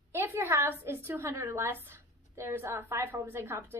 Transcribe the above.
If your house is 200 or less, there's 5 homes in competition.